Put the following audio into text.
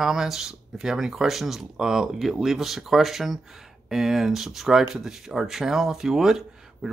Comments. If you have any questions, leave us a question and subscribe to our channel if you would. We'd